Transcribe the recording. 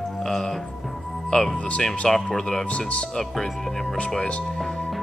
of the same software that I've since upgraded in numerous ways.